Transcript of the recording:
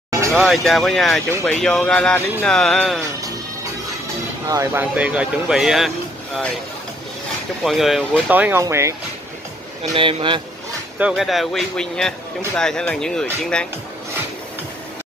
Rồi chào cả nhà, chuẩn bị vô gala dinner ha. Rồi bàn tiệc rồi chuẩn bị ha. Rồi chúc mọi người một buổi tối ngon miệng anh em ha. Together we win ha, chúng ta sẽ là những người chiến thắng.